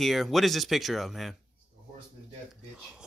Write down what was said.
Here, what is this picture of, man? The Horseman death, bitch.